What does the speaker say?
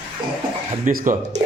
అది తీసుకో.